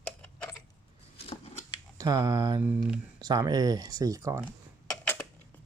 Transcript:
ถ่าน 3A 4 ก้อน